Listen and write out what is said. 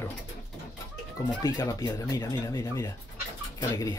Como pica la piedra, mira, mira, mira, mira. Qué alegría.